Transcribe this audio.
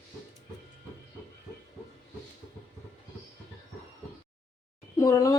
মোরলা।